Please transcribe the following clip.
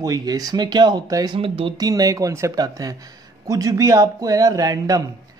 वही है। इसमें क्या होता है, इसमें दो तीन नए कॉन्सेप्ट आते हैं। कुछ भी आपको है ना रैंडम।